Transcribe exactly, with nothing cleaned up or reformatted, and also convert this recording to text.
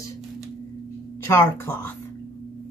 Char cloth.